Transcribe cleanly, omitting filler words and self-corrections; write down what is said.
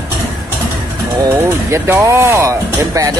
โอ้เย็ดดอ M8